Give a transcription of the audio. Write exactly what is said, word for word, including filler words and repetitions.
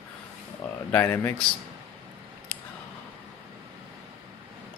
uh, dynamics.